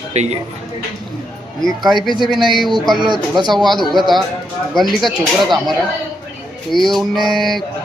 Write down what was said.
ये। ये कहीं पे से भी नहीं, वो कल थोड़ा सा वाद हो गया था, गली का छोकरा था हमारा, तो ये उनने।